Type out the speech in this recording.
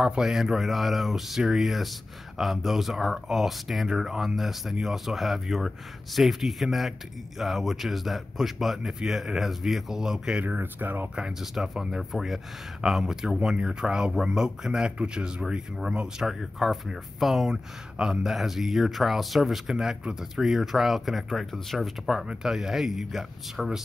CarPlay, Android Auto, Sirius, those are all standard on this. Then you also have your Safety Connect, which is that push button. It has vehicle locator, it's got all kinds of stuff on there for you with your 1-year trial. Remote Connect, which is where you can remote start your car from your phone. That has a year trial. Service Connect with a 3-year trial. Connect right to the service department, tell you, hey, you've got service.